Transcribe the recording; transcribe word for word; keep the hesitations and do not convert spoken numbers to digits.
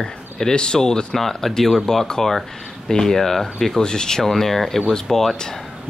It is sold. It's not a dealer bought car. The uh, vehicle is just chilling there. It was bought.